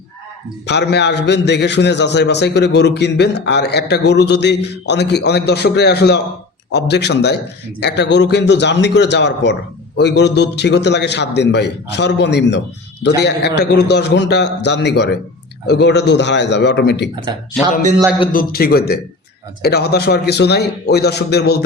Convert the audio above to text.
ফার্মে আসবেন, দেখে শুনে যাচাই বাছাই করে গরু কিনবেন। আর একটা গরু যদি অনেক অনেক দর্শকরাই আসলে অবজেকশন দেয়, একটা গরু কিন্তু জার্নি করে যাওয়ার পর ওই গরুর দুধ ঠিক হতে লাগে 7 দিন ভাই সর্বনিম্ন। যদি একটা গরু 10 ঘন্টা জার্নি করে, ওই গরুটা দুধ হারায় যাবে অটোমেটিক। 7 দিন লাগবে দুধ ঠিক হইতে। এটা হতাশ হওয়ার কিছু নাই। ওই দর্শকদের বলতে।